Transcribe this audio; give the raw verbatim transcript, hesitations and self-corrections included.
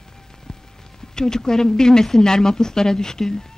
Çocuklarım bilmesinler mapuslara düştüğümü.